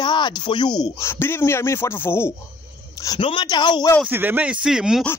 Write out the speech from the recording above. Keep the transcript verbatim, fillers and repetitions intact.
Hard for you. Believe me, I mean for what for who? No matter how wealthy they may seem.